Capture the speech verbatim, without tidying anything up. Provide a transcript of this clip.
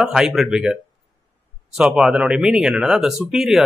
Hybrid vigour. So அப்போ அதனுடைய meaning என்னன்னா, the superior.